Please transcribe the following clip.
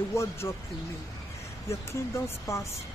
What drop you made. Your kingdoms pass.